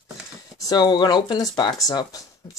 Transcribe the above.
So we're going to open this box up.